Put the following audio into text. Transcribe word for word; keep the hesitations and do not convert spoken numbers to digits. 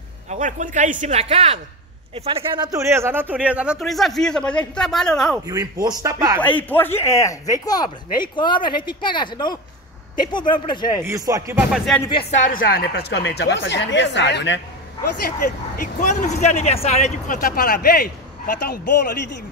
Agora, quando cair em cima da casa, ele fala que é a natureza, a natureza, a natureza avisa, mas eles não trabalham não. E o imposto tá pago. E imposto, é, vem cobra, vem cobra, a gente tem que pagar, senão tem problema pra gente. Isso aqui vai fazer aniversário já, né, praticamente? Já vai fazer aniversário, é. né? Com certeza. E quando não fizer aniversário, é de cantar parabéns, botar um bolo ali de